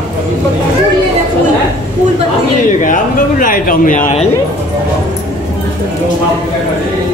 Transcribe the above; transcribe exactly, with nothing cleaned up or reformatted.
फूल लेना, फूल फूल पत्ती। हम ये गया, हमको लाइट हम यहाँ आएंगे।